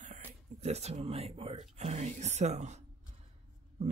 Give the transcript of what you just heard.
All right, this one might work. All right, so.